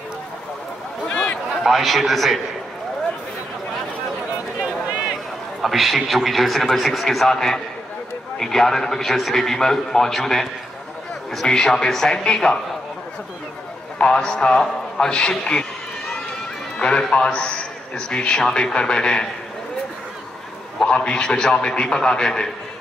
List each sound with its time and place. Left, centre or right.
1.0 s a sound: left
1.6 s a man's voice: centre
5.6 s a man's voice: centre
13.9 s a man's voice: centre
16.7 s a sound: centre
17.1 s a man's voice: left
20.8 s a man's voice: centre